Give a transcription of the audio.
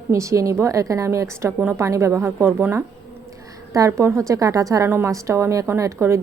মিশিয়ে নিব। এখানে আমি এক্সট্রা কোনো পানি ব্যবহার করব না। তারপর হচ্ছে কাটা ছাড়ানো মাছটাও আমি এখন অ্যাড করে।